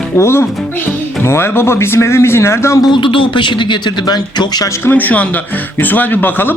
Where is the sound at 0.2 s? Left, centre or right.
Left.